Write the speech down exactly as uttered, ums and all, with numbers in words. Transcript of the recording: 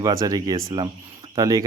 বাজারে গিয়েছিলাম। তাহলে।